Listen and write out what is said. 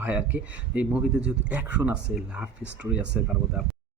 হয় আর কি। এই মুভিতে যেহেতু অ্যাকশন আছে, লাভ স্টোরি আছে, তার মধ্যে।